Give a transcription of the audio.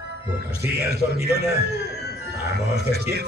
Buenos días, dormilona. Vamos, despierta.